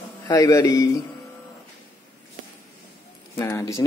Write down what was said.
Hai buddy. Nah, di sini.